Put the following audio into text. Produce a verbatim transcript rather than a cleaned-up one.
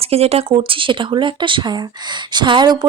আজকে যেটা করছি সেটা হলো একটা সায়া। সায়ার উপর।